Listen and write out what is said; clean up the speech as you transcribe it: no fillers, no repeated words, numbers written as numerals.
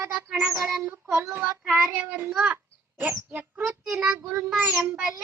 ಕಣಗಳನ್ನು ಕೊಲ್ಲುವ ಕಾರ್ಯವನ್ನು ಯಕೃತ್ತಿನ ಗುಲ್ಮ ಎಂಬಲ್ಲಿ.